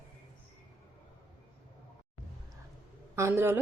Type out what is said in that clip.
ఆంధ్రాలో.